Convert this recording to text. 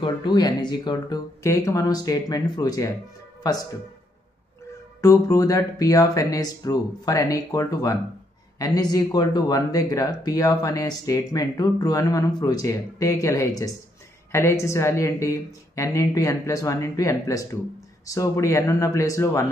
Equal to n is equal to కేకి మనం స్టేట్మెంట్ని prove చేయాలి. First, to prove that P of n is true for n equal to 1. N is equal to 1 దగ్గర P of అనే statement true అని మనం prove చేయాలి. Take LHS. LHS value ఏంటి? N into n plus 1 into n plus 2. So ఇప్పుడు ఎన్ ఉన్న ప్లేస్లో 1.